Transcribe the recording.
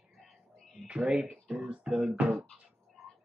Drake is the GOAT.